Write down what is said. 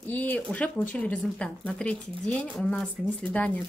И уже получили результат. На третий день у нас ни следа нет.